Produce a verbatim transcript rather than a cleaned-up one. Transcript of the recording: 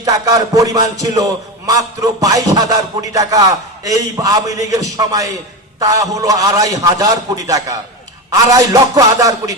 টাকার পরিমাণ ছিল মাত্র বাইশ হাজার কোটি টাকা। এই আওয়ামী লীগের সময় তা হলো আড়াই হাজার কোটি টাকা, আড়াই লক্ষ হাজার কোটি।